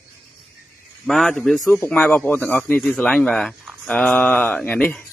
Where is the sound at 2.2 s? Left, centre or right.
Left.